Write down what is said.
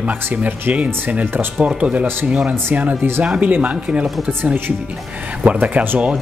Maxi emergenze, nel trasporto della signora anziana disabile, ma anche nella protezione civile. Guarda caso.